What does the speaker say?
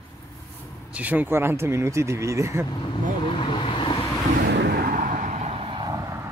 Ci sono 40 minuti di video.